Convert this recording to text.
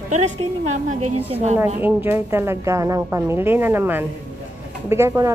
Pares kayo ni Mama, ganyan si So, Mama. Nag-enjoy talaga ng pamilya na naman. Bigay ko na.